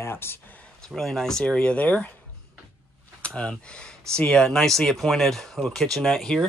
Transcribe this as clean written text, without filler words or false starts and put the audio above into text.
It's a really nice area there. See a nicely appointed little kitchenette here.